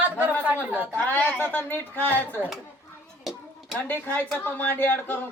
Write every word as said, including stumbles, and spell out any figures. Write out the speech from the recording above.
म्हणलं, खायचं तर नीट खायचं, थंडी खायचं पण मांडी आड करून.